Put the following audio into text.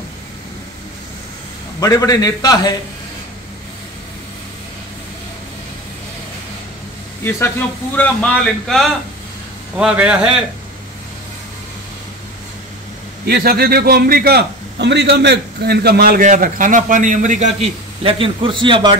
बड़े बड़े नेता है। ये साथियों पूरा माल इनका वहां गया है। ये साथियों देखो अमेरिका में इनका माल गया था, खाना पानी अमेरिका की, लेकिन कुर्सियां।